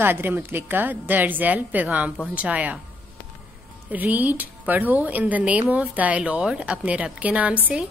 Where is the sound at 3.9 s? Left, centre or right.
Right.